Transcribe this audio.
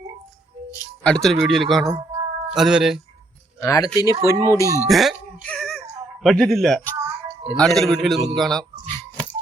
അടുത്തൊരു വീഡിയോയിൽ കാണാം. അതുവരെ. അടുത്തിനി പൊന്മുടി. ബഡ്ജറ്റില്ല. അടുത്തൊരു വീഡിയോയിൽ നമുക്ക് കാണാം.